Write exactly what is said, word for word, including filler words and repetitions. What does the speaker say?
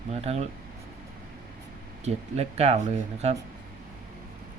มาทั้ง เจ็ด และ เก้า เลยนะครับ